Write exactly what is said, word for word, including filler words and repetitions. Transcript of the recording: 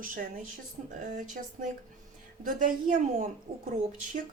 Сушений часник. Додаємо укропчик.